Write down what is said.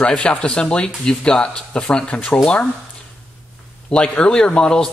Driveshaft assembly, you've got the front control arm. Like earlier models,